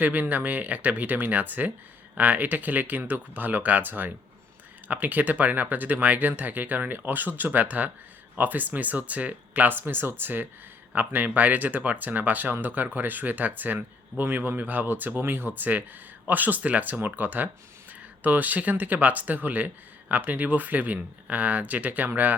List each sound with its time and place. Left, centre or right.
0.0 s speech: right